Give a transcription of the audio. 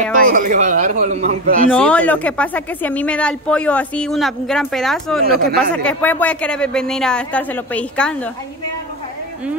Todo le iba a dar, solo más un pedacito. No, lo que pasa es que si a mí me da el pollo así, un gran pedazo, lo que pasa es que después voy a querer venir a estárselo pellizcando. Ahí véanlos a ellos.